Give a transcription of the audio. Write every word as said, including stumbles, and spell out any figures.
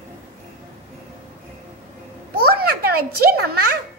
பூர்ணத்தை வச்சு நம்ம.